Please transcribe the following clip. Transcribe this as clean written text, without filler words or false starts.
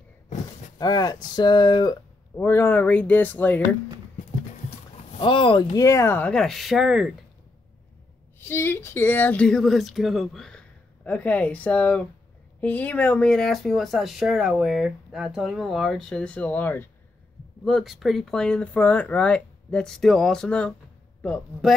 Alright, so we're gonna read this later. Oh yeah, I got a shirt. Yeah, dude, let's go. Okay, so he emailed me and asked me what size shirt I wear. I told him a large, so this is a large. Looks pretty plain in the front, right? That's still awesome though. But